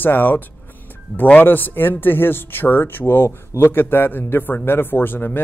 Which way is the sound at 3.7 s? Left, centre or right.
Left.